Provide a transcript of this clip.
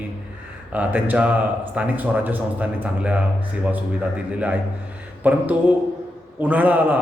त्यांच्या स्थानिक स्वराज्य संस्थांनी चांगल्या सेवा सुविधा दिलेल्या आहेत. परंतु उन्हाळा आला.